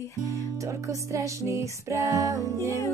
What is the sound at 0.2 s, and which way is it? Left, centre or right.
Music, right.